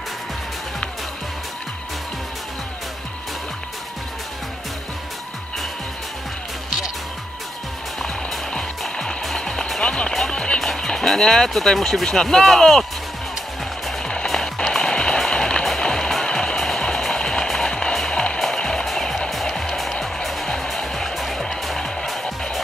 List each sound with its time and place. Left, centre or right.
8.0 s music: centre
10.6 s speech: centre
14.0 s music: centre